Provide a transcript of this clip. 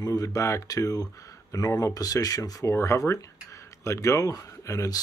Move it back to the normal position for hovering. Let go, and it's